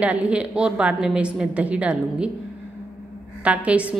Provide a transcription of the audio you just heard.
डाली है और बाद में मैं इसमें दही डालूंगी ताकि इसमें।